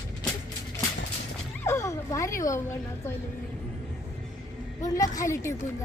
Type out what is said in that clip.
भारी बाबा ना पहिले पूर्ण खाली टेकून.